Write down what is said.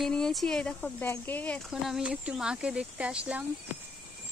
নিয়েছি এই দেখো ব্যাগে। এখন আমি একটু মাকে দেখতে আসলাম।